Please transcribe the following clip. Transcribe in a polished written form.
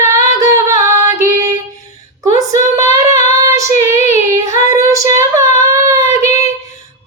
ರಾಗವಾಗಿ, ಕುಸುಮರಾಶಿ ಹರುಷವಾಗಿ.